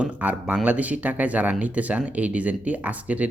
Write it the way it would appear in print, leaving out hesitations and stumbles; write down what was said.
আর বাংলাদেশি টাকায় যারা নিতে চান এই ডিজাইনটি আজকের রেট।